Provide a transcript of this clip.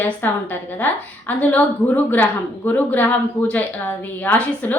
చేస్తూ ఉంటారు కదా. అందులో గురుగ్రహం పూజ అది ఆశీస్సులు.